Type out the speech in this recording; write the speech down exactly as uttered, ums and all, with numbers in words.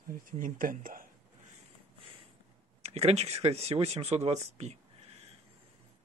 Смотрите, Nintendo. Экранчик, кстати, всего семьсот двадцать пи.